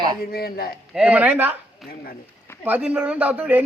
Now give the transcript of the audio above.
15 ఏమైనా అయిందా? 15 రోజులు తాగుతాడు. ఏం?